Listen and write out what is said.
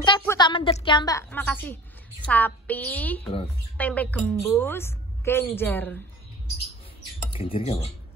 Oke, Bu, tak mendet ya, Mbak. Makasih. Sapi, Terus tempe gembus, genjer. Genjer ki apa?